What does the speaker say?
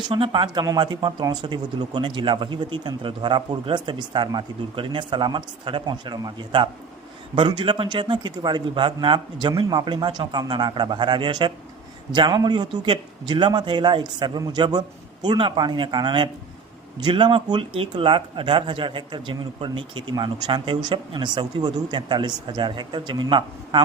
અંકલેશ્વરના પાંચ ગામોમાંથી પણ 300થી વધુ લોકોને જિલ્લા વહીવટી તંત્ર દ્વારા પૂરગ્રસ્ત વિસ્તારમાંથી દૂર કરીને સલામત સ્થળે પહોંચાડવામાં આવ્યા હતા. ભરૂચ જિલ્લા પંચાયતના ખેતીવાડી વિભાગના જમીન માપણીમાં ચોંકાવનારા આંકડા બહાર આવ્યા છે. જાણવા મળ્યું હતું કે જિલ્લામાં થયેલા એક સર્વે મુજબ પૂરના પાણીને કારણે જિલ્લામાં કુલ 1,18,000 હેક્ટર જમીન ઉપરની ખેતીમાં નુકસાન થયું છે અને સૌથી વધુ 43,000 હેક્ટર જમીનમાં.